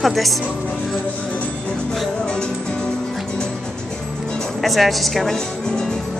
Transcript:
Hold this. That's what I was just grabbing.